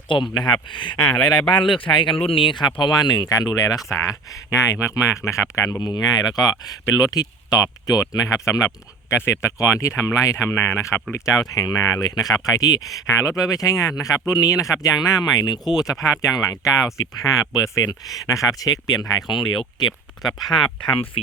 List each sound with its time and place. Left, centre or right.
0.1 s speech: left
5.8 s speech: left
11.3 s speech: left
16.3 s speech: left
19.3 s speech: left
20.2 s speech: centre